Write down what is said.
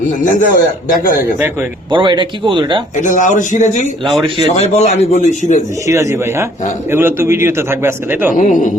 নেঞ্জা ব্যাকা হয়ে গেছে। ব্যাক হয়ে গেছে। বড় ভাই, এটা কি কবুতর এটা? এটা লাহোরি সিরাজি। লাহোরি সিরাজি। সবাই বলে, আমি বলি সিরাজি। সিরাজি ভাই, হ্যাঁ। হ্যাঁ। এগুলো তো ভিডিওতে থাকবে আজকে, তাই তো? হুম।